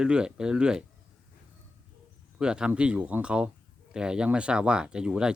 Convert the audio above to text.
เรื่อยๆไปเรื่อยๆเพื่อทำที่อยู่ของเขา แต่ยังไม่ทราบว่าจะอยู่ได้